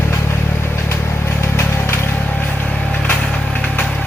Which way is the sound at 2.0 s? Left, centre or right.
Left.